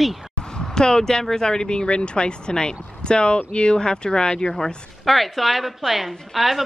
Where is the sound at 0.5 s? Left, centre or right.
Left.